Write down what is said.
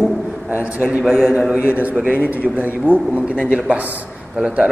Sekali bayar dengan lawyer dan sebagainya 17,000, kemungkinan dia lepas. Kalau tak.